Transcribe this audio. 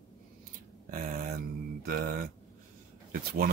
And it's one